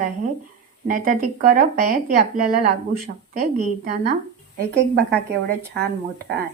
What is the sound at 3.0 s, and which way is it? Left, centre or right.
Speech, right.